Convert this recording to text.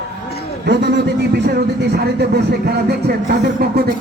প্রধান অতিথি, বিশেষ অতিথি সারিতে বসে খেলা দেখছেন, তাদের পক্ষ থেকে।